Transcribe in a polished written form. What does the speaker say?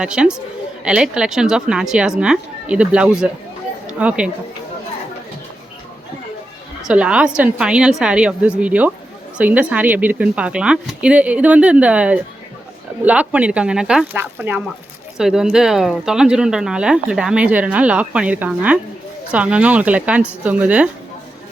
Collections, elite collections of நாச்சியாஸ்ங்க. இது blouse. ஓகேங்கக்கா. So last and final saree of this video. So இந்த saree எப்படி இருக்குன்னு பார்க்கலாம். இது வந்து இந்த லாக் பண்ணியிருக்காங்க எனக்கா? லாக் பண்ணி, ஆமாம். ஸோ இது வந்து தொலைஞ்சிருன்றனால, இல்லை டேமேஜ் ஆகிறனால லாக் பண்ணியிருக்காங்க. ஸோ அங்கங்கே உங்களுக்கு லெக்கான்ஸ் தொங்குது.